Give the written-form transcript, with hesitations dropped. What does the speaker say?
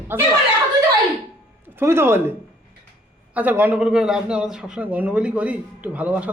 কে বলে এখন? তুই তো বললি। তুমি তো বললে। আচ্ছা, গন্ডগোল করে লাভ নেই, আমরা তো সবসময় গন্ডগোলই করি, একটু ভালোবাসা।